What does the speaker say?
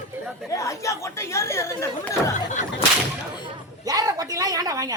ஐயா கொட்டை ஏறு ஏறுங்க. ஏற கொட்டையெல்லாம் ஏன்டா வாங்க?